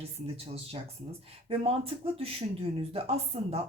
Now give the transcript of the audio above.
Resimde çalışacaksınız ve mantıklı düşündüğünüzde aslında.